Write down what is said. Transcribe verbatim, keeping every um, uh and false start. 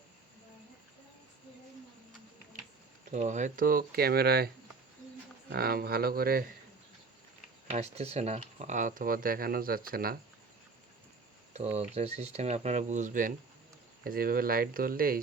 তো হয়তো ক্যামেরায় ভালো করে আসতেছে না অথবা দেখানো যাচ্ছে না। তো যে সিস্টেমে আপনারা বুঝবেন, যেভাবে লাইট ধরলে।